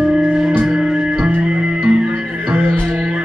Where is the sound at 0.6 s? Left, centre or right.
Centre.